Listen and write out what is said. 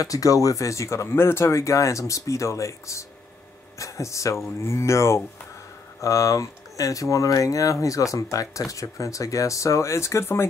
Have to go with is you got a military guy and some speedo legs. So no. And if you're wondering, yeah, he's got some back texture prints, I guess. So it's good for making.